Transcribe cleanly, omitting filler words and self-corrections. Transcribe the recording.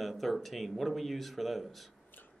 13. What do we use for those?